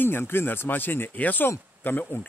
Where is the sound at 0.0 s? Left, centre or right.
Left.